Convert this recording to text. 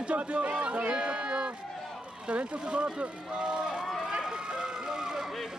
왼쪽도요. 자, 왼쪽도요. 자, 왼쪽도 손하트.